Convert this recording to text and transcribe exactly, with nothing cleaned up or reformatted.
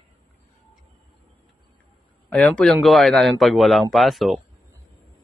Ayan po yung gawain namin pag walang pasok.